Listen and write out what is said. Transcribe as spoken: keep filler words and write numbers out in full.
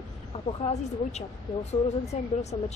A pochází z dvojčat, jeho sourozencem byl sameček.